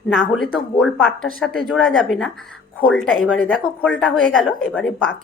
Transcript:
না হলে তো গোল পাটটার সাথে জোড়া যাবে না। খোলটা এবারে দেখো খোলটা হয়ে গেল। এবারে বাকি।